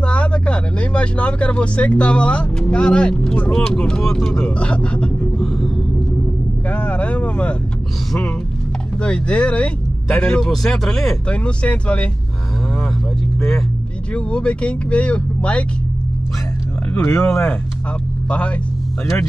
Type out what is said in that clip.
Nada, cara. Nem imaginava que era você que tava lá. Caralho. O louco, voou tudo. Caramba, mano. Que doideira, hein? Tá indo ali pro centro ali? Tô indo no centro ali. Ah, pode crer. Pediu o Uber, quem que veio? Mike? Logo eu, né? Rapaz. Melhor.